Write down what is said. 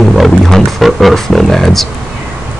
while we hunt for Earth nomads.